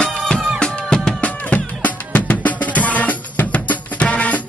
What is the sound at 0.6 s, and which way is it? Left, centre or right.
Music, left.